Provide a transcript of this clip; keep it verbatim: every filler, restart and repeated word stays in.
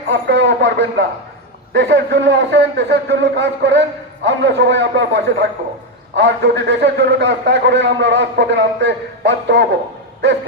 আপনারাও পারবেন না। দেশের জন্য আসেন, দেশের জন্য কাজ করেন, আমরা সবাই আপনার পাশে থাকবো। আর যদি দেশের জন্য কাজ না করেন, আমরা রাজপথে নামতে বাধ্য হব। দেশ।